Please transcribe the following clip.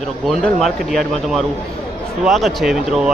મિત્રો, ગોંડલ માર્કેટ યાર્ડમાં તમારું સ્વાગત છે. મિત્રો.